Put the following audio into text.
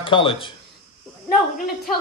College. No, we're gonna tell.